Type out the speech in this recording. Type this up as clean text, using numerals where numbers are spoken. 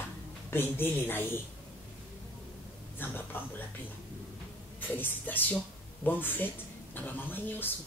Bendele na ye. Nzambe apambola bino. Félicitation, bonne fête na bamama nyonso.